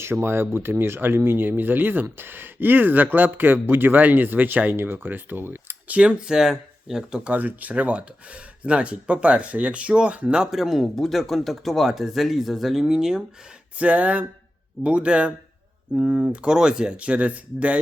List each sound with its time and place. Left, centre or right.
0.0 s speech: right
5.9 s speech: centre
7.3 s speech: right
10.5 s speech: centre
13.7 s speech: right
16.0 s speech: right
16.4 s speech: centre